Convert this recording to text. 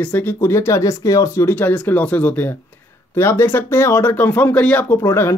जिससे कि courier charges के और सीओडी चार्जेस के लॉसेज होते हैं। तो आप देख सकते हैं, ऑर्डर कंफर्म करिए, आपको प्रोडक्ट।